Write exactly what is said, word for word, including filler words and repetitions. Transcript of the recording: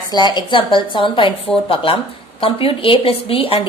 Example seven point four பார்க்கலாம். Compute A plus B and.